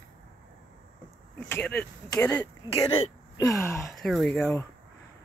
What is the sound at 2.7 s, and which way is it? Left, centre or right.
Speech, left.